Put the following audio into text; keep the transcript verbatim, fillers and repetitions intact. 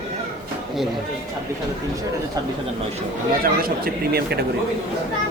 এই যে। ছাব্বিশ হাজার তিনশো, এটা হচ্ছে ছাব্বিশ হাজার নয়শো। এগুলো হচ্ছে আমাদের সবচেয়ে প্রিমিয়াম ক্যাটাগরি।